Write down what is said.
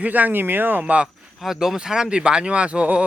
회장님이요, 막 너무 사람들이 많이 와서.